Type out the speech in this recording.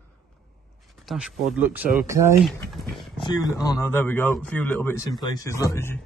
Dashboard looks okay. Oh no, there we go. A few little bits in places, look, as you